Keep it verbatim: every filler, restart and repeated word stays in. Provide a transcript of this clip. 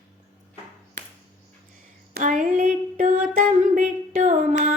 ಅಳ್ಳಿಟ್ಟು ತಂಬಿಟ್ಟು.